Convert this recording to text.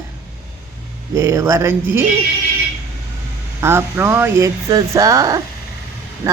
வரைஞ்சி அப்புறம் எக்ஸஸாக.